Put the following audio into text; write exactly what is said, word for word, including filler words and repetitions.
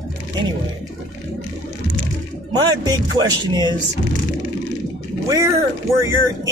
Anyway, my big question is, where were your